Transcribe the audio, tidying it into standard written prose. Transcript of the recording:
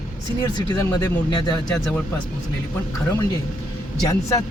Senior सिटीजनमध्ये मोडण्याच्या जवळपास पोचलेली. पण खरं म्हणजे ज्यांचा